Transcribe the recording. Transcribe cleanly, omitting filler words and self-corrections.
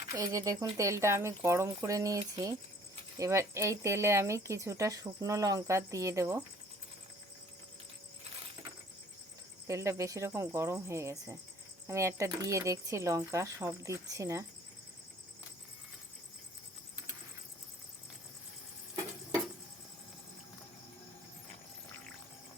এই যে দেখুন, তেলটা আমি গরম করে নিয়েছি। এবার এই তেলে আমি কিছুটা শুকনো লঙ্কা দিয়ে দেব। তেলটা বেশি রকম গরম হয়ে গেছে, আমি একটা দিয়ে দেখছি লঙ্কা, সব দিচ্ছি না।